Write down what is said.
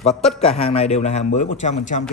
Và tất cả hàng này đều là hàng mới 100%.